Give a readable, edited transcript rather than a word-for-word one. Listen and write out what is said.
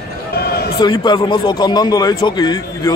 Bu seneki performans Okan'dan dolayı çok iyi gidiyor.